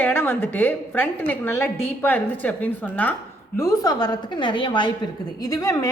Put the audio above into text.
இடம் வந்துட்டு front neck நல்லா டீப்பாக இருந்துச்சு அப்படின்னு சொன்னால் லூஸாக வர்றதுக்கு நிறைய வாய்ப்பு இருக்குது. இதுவே.